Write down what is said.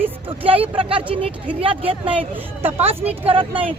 कुठल्याही प्रकारची नीट फिर्याद घेत नाहीत, तपास नीट करत नाहीत.